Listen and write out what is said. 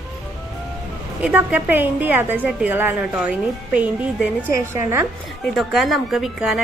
ഇതൊക്കെ പെയിന്റ് ചെയ്യാത്ത ചട്ടികളാണ് കേട്ടോ. ഇനി പെയിന്റ് ചെയ്തതിന് ശേഷമാണ് ഇതൊക്കെ നമുക്ക് വിൽക്കാനായിട്ട്.